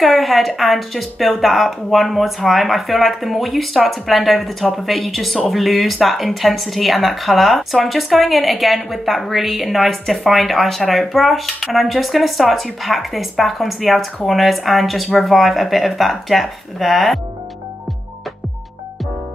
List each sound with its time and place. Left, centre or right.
0.0 s speech: centre